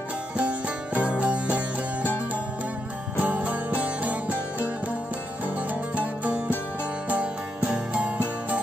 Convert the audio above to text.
(no speech)